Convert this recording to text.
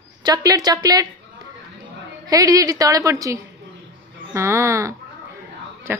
Chocolate, chocolate ହେଇଠି, ହେଇଠି ତଳେ ପଡ଼ିଛି। ହଁ।